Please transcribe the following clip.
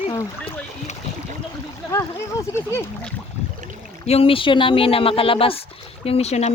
Oh. Ah, ay, oh, sige, sige. Yung mission namin na makalabas, yung mission namin.